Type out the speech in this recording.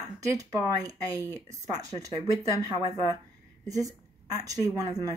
I did buy a spatula to go with them. However, this is actually one of the most